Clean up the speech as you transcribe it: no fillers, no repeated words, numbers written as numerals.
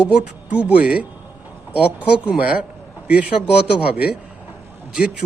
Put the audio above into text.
robot 2 বইয়ে অক্ষয় কুমার পেশাগতভাবে যে